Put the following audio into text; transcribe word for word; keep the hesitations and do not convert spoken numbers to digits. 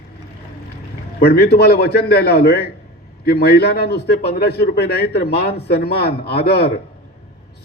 पण मी तुम्हाला वचन द्यायला आलोय की महिलांना नुसते पंधराशे रुपये नाही, तर मान, सन्मान, आदर.